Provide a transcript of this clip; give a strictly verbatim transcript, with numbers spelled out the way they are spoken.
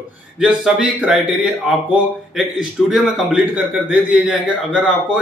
ये सभी क्राइटेरिया आपको एक स्टूडियो में कंप्लीट कर कर दे दिए जाएंगे। अगर आपको।